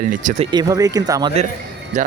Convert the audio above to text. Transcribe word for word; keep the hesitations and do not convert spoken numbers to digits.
নিচ্ছে। তো এভাবেই কিন্তু আমাদের যারা।